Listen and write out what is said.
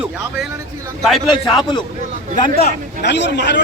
పైపుల షాపులు, ఇదంతా నలుగురు.